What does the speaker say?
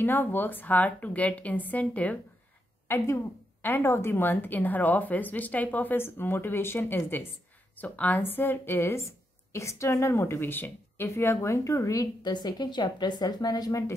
Tina works hard to get incentive at the end of the month in her office. Which type of motivation is this? So answer is external motivation. If you are going to read the second chapter, Self-Management.